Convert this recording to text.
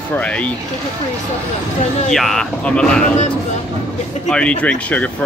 Free. Sugar-free 7 Up. I know. Yeah, I'm allowed. Remember. I only drink sugar-free.